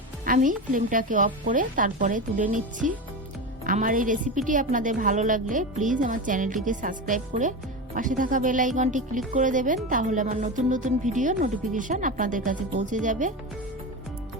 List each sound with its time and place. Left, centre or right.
0.3 s speech: right